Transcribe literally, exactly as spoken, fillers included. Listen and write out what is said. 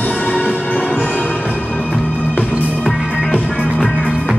(no speech)